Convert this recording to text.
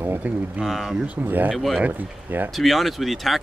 I think it would be here somewhere. Yeah, I think. Yeah. To be honest with you,